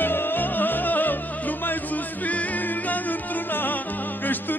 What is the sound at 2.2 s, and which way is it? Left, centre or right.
Music, left.